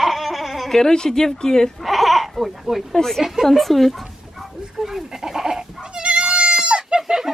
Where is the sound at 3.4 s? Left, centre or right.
Centre; by 7.0 s right.